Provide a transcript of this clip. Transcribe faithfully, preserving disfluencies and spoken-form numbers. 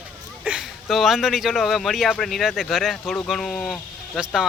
તો વાંધો નહીં, ચલો હવે મળીએ આપણે નિરાતે ઘરે. થોડું ઘણું રસ્તામાં.